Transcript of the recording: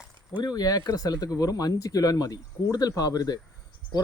ഒരു ഏക്കർ സ്ഥലത്തേക്ക് വെറും 5 കിലോ മതി. കൂടുതൽ പാവരുത്.